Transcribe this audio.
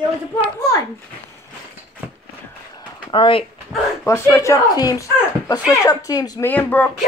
There was a part one. All right, let's switch up teams. Let's switch up teams. Me and Brooke.